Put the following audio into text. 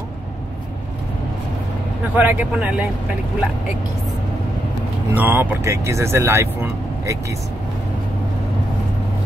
Mejor hay que ponerle película X. No, porque X es el iPhone X.